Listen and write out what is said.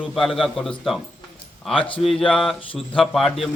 రూపాలుగా కొలుస్తాం. ఆశ్వీజ శుద్ధ పాడ్యం.